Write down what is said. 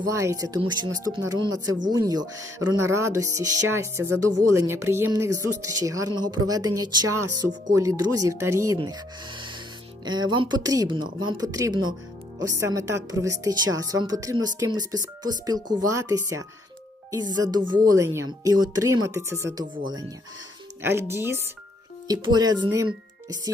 Відбувається, тому що наступна руна — це Вуньо, руна радості, щастя, задоволення, приємних зустрічей, гарного проведення часу в колі друзів та рідних. Вам потрібно ось саме так провести час, вам потрібно з кимось поспілкуватися із задоволенням і отримати це задоволення. Альгіз і поряд з ним.